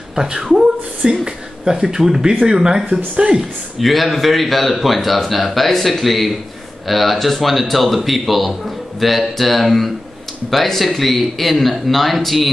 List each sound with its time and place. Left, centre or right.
0.1 s speech: centre
3.8 s speech: centre